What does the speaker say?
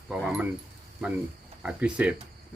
เพราะว่ามัน พิเศษ